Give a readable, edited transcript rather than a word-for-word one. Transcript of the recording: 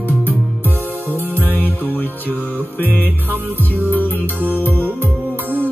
Hôm nay tôi trở về thăm trường cũ.